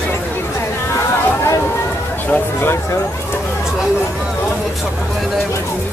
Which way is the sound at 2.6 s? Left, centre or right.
Left.